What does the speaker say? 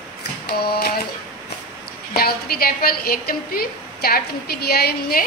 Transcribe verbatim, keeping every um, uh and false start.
और जावित्री जायफल एक चमची, चार चमची दिया है हमने।